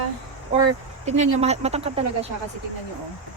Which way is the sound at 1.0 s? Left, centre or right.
Centre.